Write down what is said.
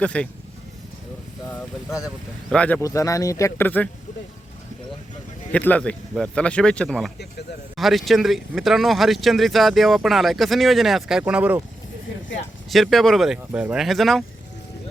कसं आहे? राजापूरचा. आणि ट्रॅक्टरचं? घेतलाच आहे. बरं, चला, शुभेच्छा तुम्हाला. हरिश्चंद्री. मित्रांनो, हरिश्चंद्रीचा देवा पण आलाय. कसं नियोजन आहे आज? काय कोणाबरोबर? शिरप्या बरोबर आहे. बरं बरं. ह्याचं नाव?